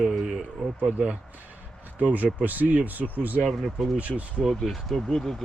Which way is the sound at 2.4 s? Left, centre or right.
Right.